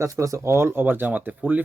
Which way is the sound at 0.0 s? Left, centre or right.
Right.